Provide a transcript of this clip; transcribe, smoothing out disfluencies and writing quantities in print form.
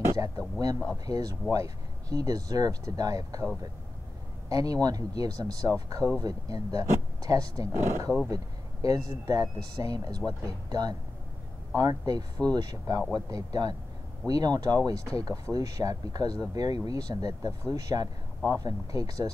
At the whim of his wife. He deserves to die of COVID. Anyone who gives himself COVID in the testing of COVID, isn't that the same as what they've done? Aren't they foolish about what they've done? We don't always take a flu shot because of the very reason that the flu shot often takes us.